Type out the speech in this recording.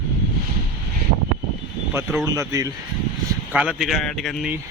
पत्र उडून जातील. काल तिकडे या ठिकाणी.